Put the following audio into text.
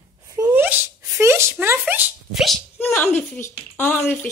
Fish, fish, mana fish? Fish, ini mau ambil fish. Oh, ambil fish.